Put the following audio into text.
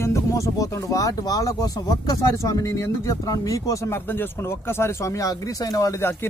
ఎందుకు మోసపోతుండు? వాళ్ళ కోసం ఒక్కసారి స్వామి, నేను ఎందుకు చెప్తున్నాను మీకోసం అర్థం చేసుకోండి. ఒక్కసారి స్వామి, అగ్రిసైన్ వాళ్ళది అక్కి.